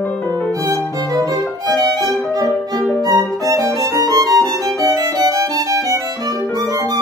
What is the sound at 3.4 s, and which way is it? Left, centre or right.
Music, right.